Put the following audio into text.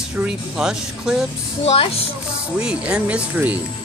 Mystery plush clips? Plush? Sweet, and mystery.